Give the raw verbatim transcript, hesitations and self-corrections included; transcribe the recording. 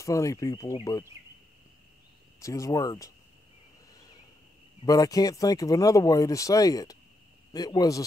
Funny, people, but it's his words. But I can't think of another way to say it. It was a